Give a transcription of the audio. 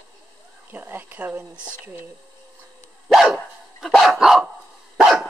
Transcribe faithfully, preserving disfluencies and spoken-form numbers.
Your echo in the street.